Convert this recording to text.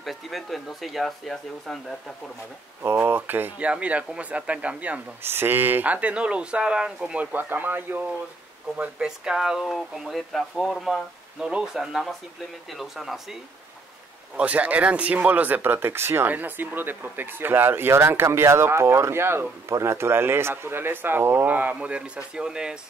Vestimento, entonces ya se usan de esta forma, ¿ve? Ok. Ya mira cómo se están cambiando. Sí. Antes no lo usaban como el guacamayo, como el pescado, como de otra forma. No lo usan, nada más simplemente lo usan así. O sea, eran símbolos de protección. Eran símbolos de protección. Claro, y ahora han cambiado por naturaleza. Por naturaleza, por las modernizaciones.